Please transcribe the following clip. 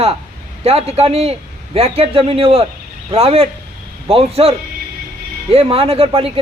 त्या ठिकाणी वॅकेट जमिनीवर प्रायव्हेट बाउन्सर हे महानगरपालिके.